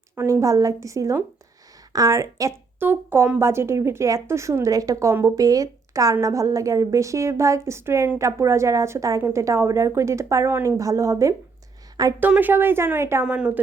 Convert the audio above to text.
অনেক ভালো লাগতেছিল। আর এত কম বাজেটের ভিতরে এত সুন্দর একটা কম্বো পেয়ে কার না ভালো লাগে। আর বেশিরভাগ স্টুডেন্ট আপুরা যারা আছো তারা কিন্তু এটা অর্ডার করে দিতে পারো, অনেক ভালো হবে। আর তোমরা সবাই জানো এটা আমার নতুন।